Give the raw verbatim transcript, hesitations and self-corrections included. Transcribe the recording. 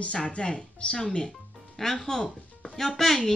撒在上面，然后要拌匀。